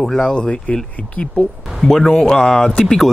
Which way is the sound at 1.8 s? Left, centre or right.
Centre.